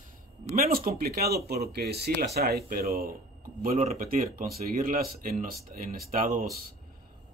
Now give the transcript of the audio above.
Menos complicado porque sí las hay, pero vuelvo a repetir, conseguirlas en estados.